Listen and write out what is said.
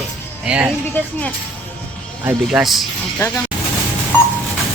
Ayan. Yung bigas nga. Ay, bigas. Talagang.